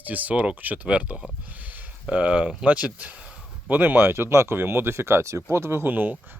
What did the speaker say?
244-го. Значить, вони мають однакові модифікацію по двигуну.